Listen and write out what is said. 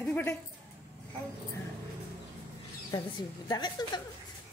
Happy birthday.